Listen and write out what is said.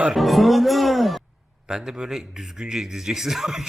Söyle. Ben de böyle düzgünce dizeceksin.